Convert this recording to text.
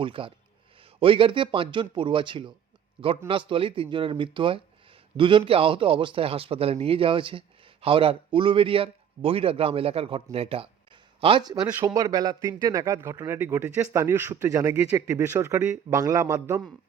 Pool car. ওই গাড়িতে 5 জন পড়ুয়া ছিল। ঘটনাস্থলেই 3 জনের মৃত্যু হয়, দুজনকে আহত অবস্থায় হাসপাতালে নিয়ে যাওয়া হয়েছে। হাওড়ার উলুবেড়িয়ার বহিরা গ্রাম এলাকার ঘটনা এটা। আজ মানে সোমবার বেলা 3টে নাগাদ ঘটনাটি ঘটেছে। স্থানীয় সূত্রে জানা গিয়েছে, একটি বেসরকারি বাংলা মাধ্যম